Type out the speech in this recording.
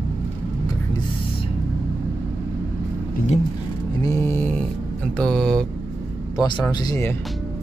Grandis dingin. Ini untuk tuas transmisi ya.